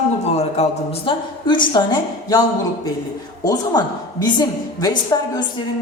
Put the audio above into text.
Grup olarak aldığımızda 3 tane yan grup belli. O zaman bizim VSEPR gösteriminde